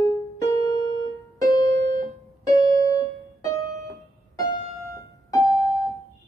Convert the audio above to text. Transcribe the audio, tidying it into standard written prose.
(no speech)